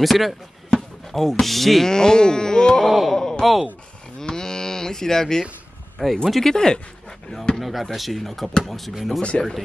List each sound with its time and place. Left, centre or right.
0.0 s speech: centre
0.7 s basketball bounce: centre
1.4 s speech: centre
1.9 s speech: centre
2.9 s speech: centre
3.2 s speech: centre
4.2 s cattle: centre
6.2 s speech: centre
6.5 s speech: centre
7.6 s speech: centre